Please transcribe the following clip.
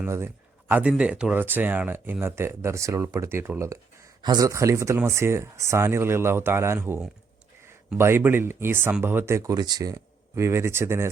അതിന്റെ തുടർച്ചയാണ് ഇന്നത്തെ ദർസിൽ ഉൾപ്പെടുത്തിയിട്ടുള്ളത്. ഹസ്രത്ത് ഖലീഫത്തുൽ മസീഹ് സാനി റളിയല്ലാഹു തആല അൻഹു ബൈബിളിൽ ഈ സംഭവത്തെക്കുറിച്ച് വിവരിച്ചതിന്